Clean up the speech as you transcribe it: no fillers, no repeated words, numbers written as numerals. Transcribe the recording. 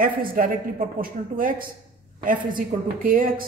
F is directly proportional to x, F is equal to kx.